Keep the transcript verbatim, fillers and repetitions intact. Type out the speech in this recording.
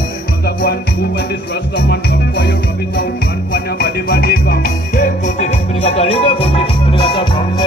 Not a one two when this Rasta man come for you, rub it out, run for your body, body come. Hey, booty, but you got a little booty, but you got a brown.